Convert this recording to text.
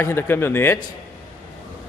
Da caminhonete.